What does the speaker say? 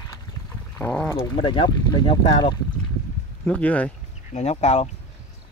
Đó. Đủ mới đầy nhóc cao luôn. Nước dưới rồi. Đầy nhóc cao luôn.